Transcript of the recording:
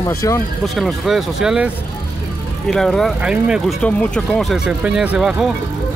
Información, busquen en sus redes sociales. Y la verdad, a mí me gustó mucho cómo se desempeña ese bajo.